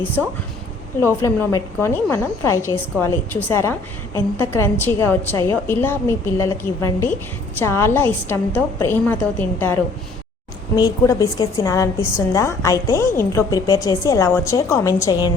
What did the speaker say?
So లో ఫ్లేమ్లో పెట్టుకొని మనం ఫ్రై చేసుకోవాలి. చూసారా ఎంత క్రంచీగా వచ్చాయో. ఇలా మీ పిల్లలకి ఇవ్వండి, చాలా ఇష్టంతో ప్రేమతో తింటారు. మీరు కూడా బిస్కెట్స్ తినాలనిపిస్తుందా? అయితే ఇంట్లో ప్రిపేర్ చేసి ఎలా వచ్చాయో కామెంట్ చేయండి.